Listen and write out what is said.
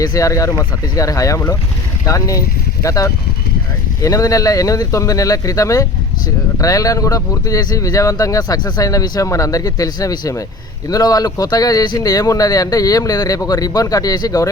కేసీఆర్ గారు, మా సతీష్ గారి హయాంలో దాన్ని గత 8-9 నెలల క్రితమే ట్రయల్ రన్ కూడా పూర్తి చేసి విజయవంతంగా సక్సెస్ అయిన విషయం మనందరికీ తెలిసిన విషయమే. ఇందులో వాళ్ళు కొత్తగా చేసింది ఏమున్నది అంటే ఏం లేదు. రేపు ఒక రిబ్బన్ కట్ చేసి గౌరవ.